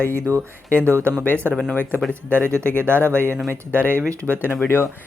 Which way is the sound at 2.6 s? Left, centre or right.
Right.